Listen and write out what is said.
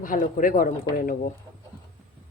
ভালো করে গরম করে নেব।